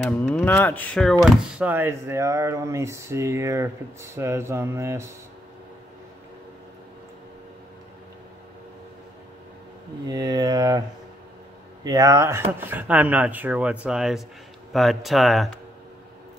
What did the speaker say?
I'm not sure what size they are. Let me see here if it says on this. Yeah, I'm not sure what size, but